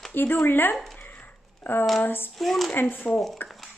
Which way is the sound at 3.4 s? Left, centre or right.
Centre.